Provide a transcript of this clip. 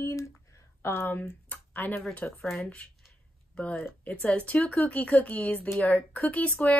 I never took French, but it says two kooky cookies. They are cookie square.